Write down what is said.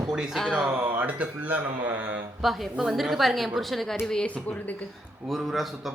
கூடிய சீக்கிரம் அடுத்த ஃபுல்லாக நம்ம அப்பா, எப்போ வந்திருக்கு பாருங்க என் புருஷனுக்கு அறிவு ஏசி போடுறதுக்கு. ஊர் ஊராக சுத்த.